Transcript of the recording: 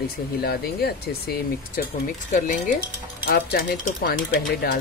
इसे हिला देंगे, अच्छे से मिक्सचर को मिक्स कर लेंगे। आप चाहें तो पानी पहले डाल।